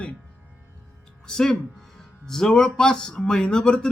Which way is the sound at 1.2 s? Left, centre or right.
Centre.